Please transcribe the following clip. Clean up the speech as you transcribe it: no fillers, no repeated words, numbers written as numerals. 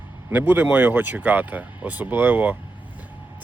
Не будемо його чекати, особливо.